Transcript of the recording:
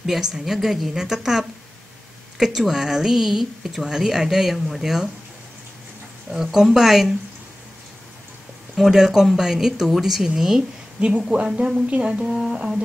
Biasanya gajinya tetap, kecuali ada yang model combine. Model combine itu di sini di buku Anda mungkin ada.